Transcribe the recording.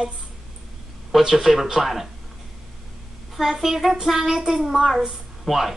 What's your favorite planet? My favorite planet is Mars. Why?